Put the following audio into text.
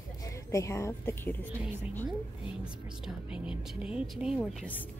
They have the cutest. Hi everyone, thanks for stopping in today. Today we're just